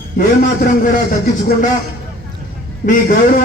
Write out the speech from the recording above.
ఏమాత్రం కూడా తగ్గించకుండా మీ గౌరవ.